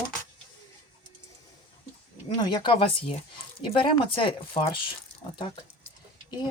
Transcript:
Ну, яка у вас є. І беремо цей фарш, отак. І